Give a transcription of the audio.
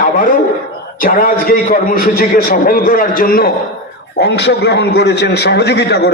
আবারও যারা আজকে এই কর্মসূচিকে সফল করার জন্য অংশগ্রহণ করেছেন, সহযোগিতা করে।